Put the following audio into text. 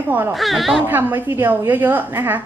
พอหรอก มันต้องทำไว้ทีเดียวเยอะๆนะคะ